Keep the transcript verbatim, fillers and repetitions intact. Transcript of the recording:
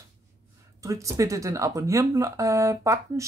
Drückt bitte den Abonnieren-Button.